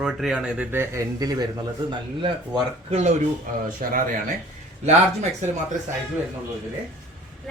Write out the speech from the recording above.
Embroidery ആണ് ഇതിന്റെ എൻഡിൽ വരുന്നുള്ളത്. നല്ല വർക്കുള്ള ഒരു ഷറാറയാണ്. ലാർജും എക്സൽ മാത്രമേ സൈസ് വരുന്നുള്ളൂ ഇതില്.